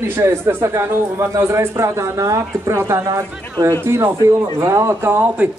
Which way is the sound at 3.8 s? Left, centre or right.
Right.